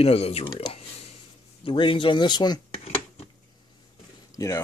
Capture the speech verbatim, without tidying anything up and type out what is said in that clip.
You know those are real. The ratings on this one, you know.